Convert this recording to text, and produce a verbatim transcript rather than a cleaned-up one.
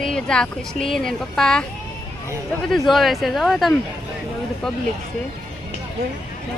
જા ખુશલી ને એના પપ્પા તો બધું જોવે છે. જોવો તમે, બધું પબ્લિક છે.